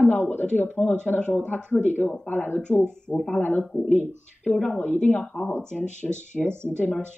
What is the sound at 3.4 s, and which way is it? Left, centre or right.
Speech, left.